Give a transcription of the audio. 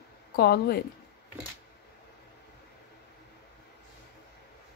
Colo ele.